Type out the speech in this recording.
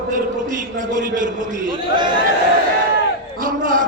প্রতীক না গরিবের প্রতীক? আমরা।